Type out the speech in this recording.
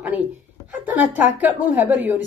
Macnii haddana taaka dhul Habaryoonis.